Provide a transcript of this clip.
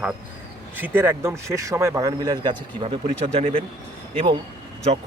শীতের একদম শেষ সময় বাগানবিলাস গাছে কিভাবে পরিচর্যা নেবেন এবং যখন